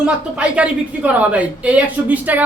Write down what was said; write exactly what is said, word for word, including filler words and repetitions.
শুধুমাত্র পাইকারি বিক্রি করা হবে এই একশো বিশ টাকা।